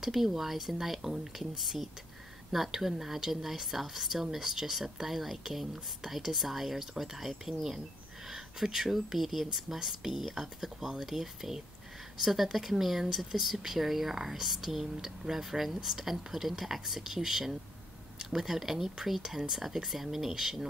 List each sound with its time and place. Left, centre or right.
0.0 s speech: centre
1.5 s speech: centre